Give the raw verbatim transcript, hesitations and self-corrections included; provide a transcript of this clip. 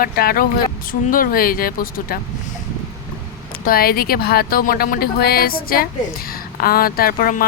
আরও সুন্দর হয়ে যায় পোস্তটা। তো এদিকে ভাতও মোটামুটি হয়ে এসছে। তারপর মা।